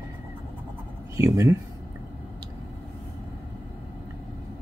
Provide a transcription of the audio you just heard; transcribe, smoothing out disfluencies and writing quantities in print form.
Human.